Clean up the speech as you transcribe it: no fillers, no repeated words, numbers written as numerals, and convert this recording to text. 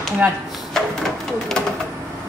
Không ăn.